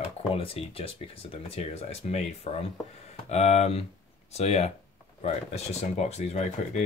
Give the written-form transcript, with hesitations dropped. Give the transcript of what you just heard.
Quality just because of the materials that it's made from. So yeah, right, let's just unbox these very quickly.